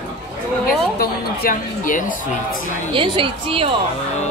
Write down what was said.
应该是东江盐水鸡。盐水鸡哦。